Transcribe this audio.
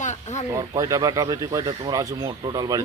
তোমার কয়টা বেটা বেটি কয়টা তোমার আছে মোট টোটাল বাড়ি?